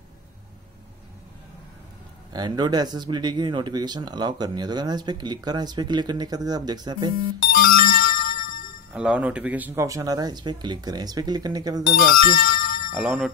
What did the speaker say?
Android accessibility की notification allow करनी है। तो मैं इस पर क्लिक कर रहा हूँ। इस पर क्लिक करने के बाद आप देख सकते हैं यहाँ पे अलाउ नोटिफिकेशन का ऑप्शन आ रहा है, इस पर क्लिक करें। इस पर क्लिक करने के बाद आपकी अलाउ।